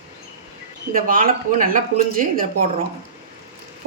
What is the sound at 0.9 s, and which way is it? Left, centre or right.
A woman's voice, right.